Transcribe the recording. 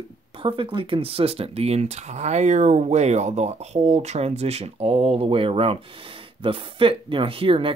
perfectly consistent the entire way, all the whole transition all the way around. The fit, you know, here